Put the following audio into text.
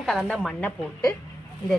கலந்த மண்ணை போட்டு இந்த